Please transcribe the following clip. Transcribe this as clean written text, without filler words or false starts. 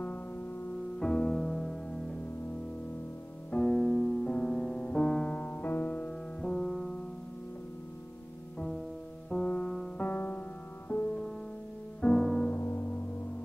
(no speech)